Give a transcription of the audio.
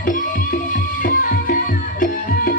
(no speech)